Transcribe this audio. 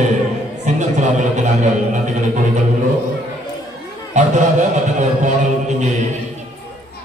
சின்ன அவர்களுக்கு நாங்கள் நன்றிகளை கூறிக்கொள்கிறோம். அடுத்ததாக மற்றொரு பாடல் இங்கே.